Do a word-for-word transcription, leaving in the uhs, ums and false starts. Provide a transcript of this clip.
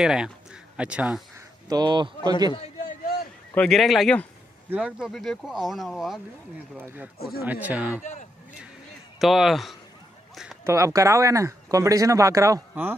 रहे हैं। अच्छा, तो कोई कोई गिराक लाग्यो? गिराक तो अभी देखो आओ ना आ गयो, नहीं तो आज। अच्छा, तो तो अब कराओ है ना कंपटीशन में भाग कराओ। हाँ।